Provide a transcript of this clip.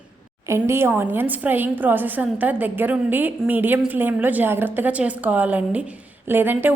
And ఈ onions frying process అంతా దగ్గరుండి మీడియం ఫ్లేమ్లో జాగ్రత్తగా చేసుకోవాలండి, లేదంటే.